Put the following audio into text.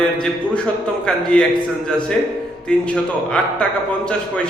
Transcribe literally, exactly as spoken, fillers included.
যে পুরুষোত্তম কাঞ্জি এক্সচেঞ্জ আছে তিনশত আট টাকা পঞ্চাশ পয়সা।